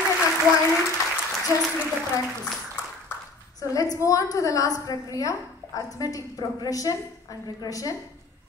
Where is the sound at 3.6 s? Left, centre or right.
Left.